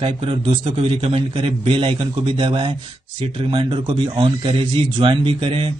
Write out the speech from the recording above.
करें और दोस्तों को भी रिकमेंड करें, बेल आइकन को भी दबाएं, सेट रिमाइंडर को भी ऑन करें जी, ज्वाइन भी करें।